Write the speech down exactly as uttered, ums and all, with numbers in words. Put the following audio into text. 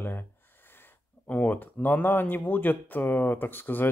Вот. Но она не будет, так сказать,